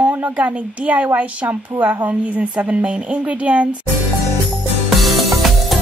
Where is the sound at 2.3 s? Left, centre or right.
Right.